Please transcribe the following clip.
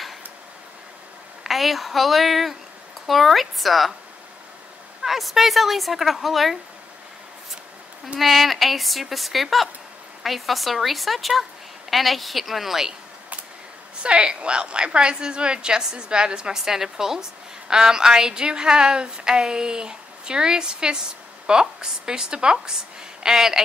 A holo Cloritza. I suppose at least I got a holo. And then a Super Scoop Up, a Fossil Researcher, and a Hitmonlee. So, well, my prizes were just as bad as my standard pulls. I do have a Furious Fist box, booster box, and a